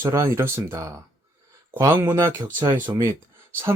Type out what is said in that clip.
저란 이렇습니다. 과학문화 격차 해소 및.